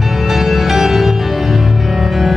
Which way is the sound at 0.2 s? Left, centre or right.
Centre.